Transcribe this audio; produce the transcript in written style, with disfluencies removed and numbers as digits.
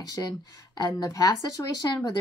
And the past situation, but